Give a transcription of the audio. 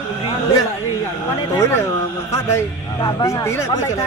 Huyện. Tối là phát đây. Tí lại quay trở lại.